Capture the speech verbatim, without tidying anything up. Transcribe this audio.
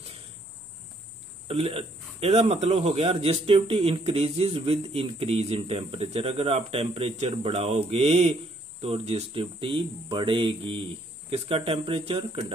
ਇਹਦਾ मतलब हो गया resistivity increases with increase in temperature। अगर आप टेम्परेचर बढ़ाओगे तो रजिस्टिविटी बढ़ेगी। किसका टेम्परेचर?